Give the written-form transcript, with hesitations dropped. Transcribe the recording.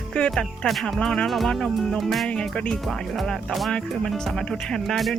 คือแต่ถามเรานะเราว่านมแม่ยังไงก็ดีกว่าอยู่แล้วแหละแต่ว่าคือมันสามารถทดแทนได้ด้วย